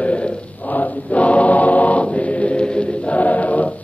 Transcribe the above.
Ainsi militaire.